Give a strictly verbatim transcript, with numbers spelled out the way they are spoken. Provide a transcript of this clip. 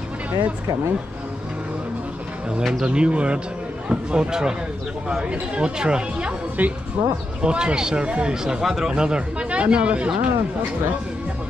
It's coming. I learned a new word. Otra. Otra. What? Otra cerveza. Another. Another. Ah, okay.